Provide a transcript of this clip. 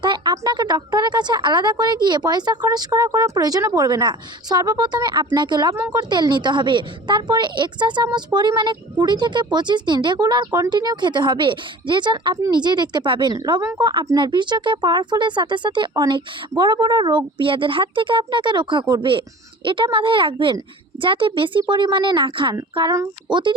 তাই আপনাকে ডক্টরের কাছে আলাদা করে গিয়ে পয়সা খরচ করার কোনো প্রয়োজনও পড়বে না। সর্বপ্রথমে আপনাকে লবঙ্গর তেল নিতে হবে। তারপরে 1 চা চামচ পরিমাণে 20 থেকে 25 দিন রেগুলার কন্টিনিউ খেতে হবে। রেজাল্ট আপনি নিজেই দেখতে পাবেন। লবঙ্গ আপনার বীর্যকে পাওয়ারফুলের সাথে সাথে অনেক বড় বড় রোগ বিয়াদের হাত থেকে আপনাকে রক্ষা করবে। এটা মাথায় রাখবেন যাতে বেশি পরিমাণে না খান, কারণ অতিরিক্ত।